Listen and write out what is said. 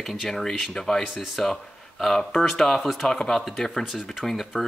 Generation devices. So first off, let's talk about the differences between the first